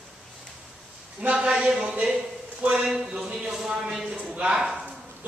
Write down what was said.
Una calle donde pueden los niños nuevamente jugar.